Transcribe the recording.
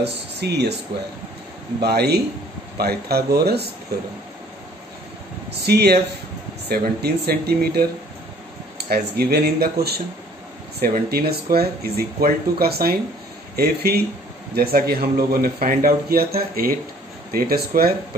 C square by Pythagoras theorem. CF 17 centimeter as given in the question, 17 square is equal to का sign FE जैसा कि हम लोगों ने find out किया था 8, तो 8 square.